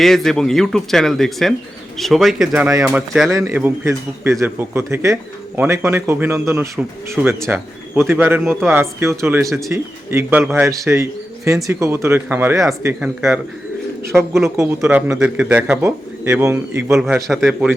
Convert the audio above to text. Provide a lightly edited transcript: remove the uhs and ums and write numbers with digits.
Page এবং YouTube channel দেখছেন, সবাইকে জানাই আমার চ্যানেল এবং ফেসবুক পেজের পক্ষ থেকে অনেক অনেক অভিনন্দন ও শুভেচ্ছা। প্রতিবারের মতো আজকেও চলে এসেছি ইকবাল ভাইয়ের সেই ফেন্সি কবুতরের খামারে। আজকে এখানকার সবগুলো কবুতর আপনাদেরকে দেখাবো এবং ইকবাল ভাইয়ের সাথে।